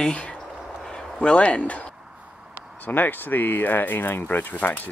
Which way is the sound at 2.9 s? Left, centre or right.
Left.